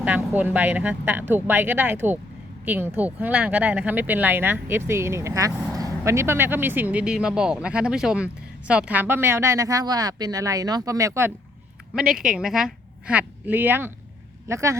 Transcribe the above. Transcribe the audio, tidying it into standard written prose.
ตามโคนใบนะคะถูกใบก็ได้ถูกกิ่งถูกข้างล่างก็ได้นะคะ ไม่เป็นไรนะ FC นี่นะคะ วันนี้ป้าแมวก็มีสิ่งดีๆมาบอกนะคะท่านผู้ชมสอบถามป้าแมวได้นะคะ ว่าเป็นอะไรเนาะป้าแมวก็ ไม่ได้เก่งนะคะ หัดเลี้ยง แล้วก็